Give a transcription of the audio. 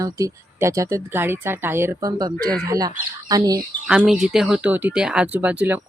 नव्हती. त्याच्यातच गाडीचा टायर पण पंक्चर झाला आणि आम्ही जिथे होतो तिथे आजूबाजूला.